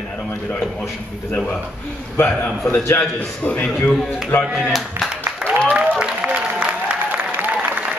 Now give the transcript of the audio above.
I don't want to get all emotional because I will. But for the judges, thank you, Larkin and.